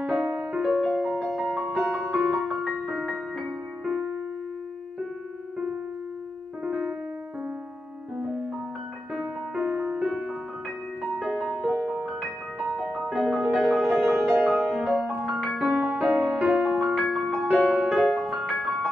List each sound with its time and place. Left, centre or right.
0.0 s music: centre
2.2 s music: centre
6.6 s piano: centre
8.2 s music: right
9.1 s music: centre
11.0 s music: centre
16.7 s music: centre